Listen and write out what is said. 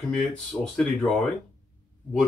Commutes or city driving, would